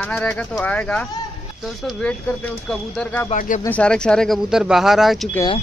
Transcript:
आना रहेगा तो आएगा। तो दोस्तों वेट करते हैं उस कबूतर का। बाकी अपने सारे के सारे कबूतर बाहर आ चुके हैं।